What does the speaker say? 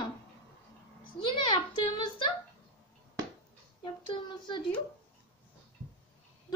Yine yaptığımızda diyor.